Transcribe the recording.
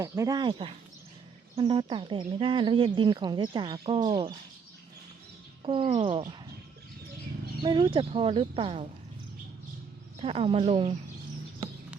ดไม่ได้ค่ะ มันรอตากแดดไม่ได้ แล้วดินของยายจ๋าก็ ไม่รู้จะพอหรือเปล่า ถ้าเอามาลง